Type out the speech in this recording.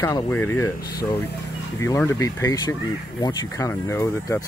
Kind of the way it is. So if you learn to be patient, once you kind of know that that's